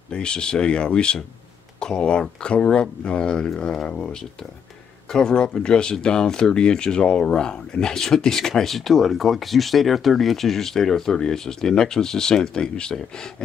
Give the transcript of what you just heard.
They used to say, we used to call our cover up, what was it? Cover up and dress it down 30 inches all around. And that's what these guys do. And go, because you stay there 30 inches, you stay there 30 inches. The next one's the same thing, you stay there.